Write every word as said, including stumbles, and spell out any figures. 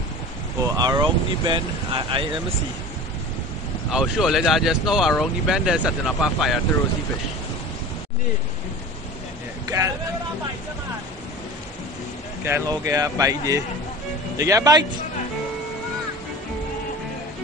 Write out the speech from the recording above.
Oh, around the bend, I, I let me see. I'll show you that just now around the bend they're setting up a fire to roast the fish. Yeah, can, can get a bite there. You get a bite?